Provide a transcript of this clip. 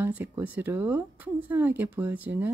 주황색 꽃으로 풍성하게 보여주는.